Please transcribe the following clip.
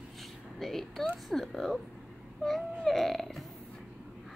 They deserve.